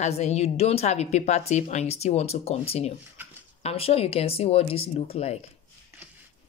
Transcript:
As in, you don't have a paper tape and you still want to continue. I'm sure you can see what this look like.